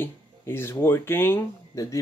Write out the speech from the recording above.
is working. The